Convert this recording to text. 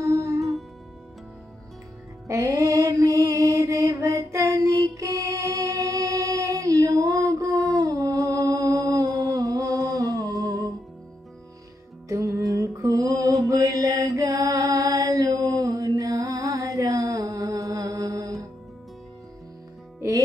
ऐ मेरे वतन के लोगों, तुम खूब लगा लो नारा।